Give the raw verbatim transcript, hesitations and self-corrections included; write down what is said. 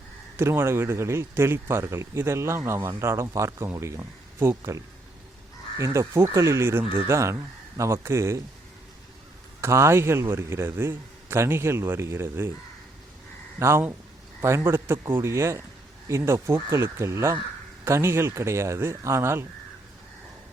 திருமண வீடுகளில் தெளிப்பார்கள். இதெல்லாம் நாம் அன்றாடம் பார்க்க முடியும். பூக்கள், இந்த பூக்களில் இருந்து தான் நமக்கு காய்கள் வருகிறது, கனிகள் வருகிறது. நாம் பயன்படுத்தக்கூடிய இந்த பூக்களுக்கெல்லாம் கனிகள் கிடையாது. ஆனால்.